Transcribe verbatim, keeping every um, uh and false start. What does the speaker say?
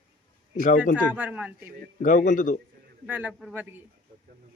त्यांचा गाव कोणतं? आभार मानते मी. गाव कोणतं तो? बेलापूर बदगी.